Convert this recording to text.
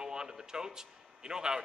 Onto the totes. You know how it